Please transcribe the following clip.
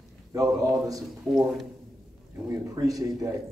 Felt all the support, and we appreciate that.